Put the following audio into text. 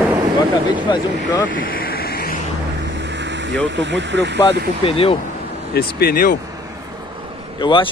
Eu acabei de fazer um camping e eu tô muito preocupado com o pneu. Esse pneu, eu acho